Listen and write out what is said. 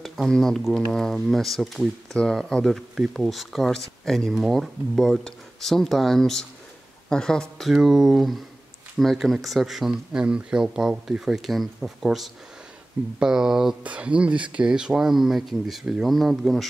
I'm not gonna mess up with other people's cars anymore, but sometimes I have to make an exception and help out if I can, of course. But in this case, why I'm making this video, I'm not gonna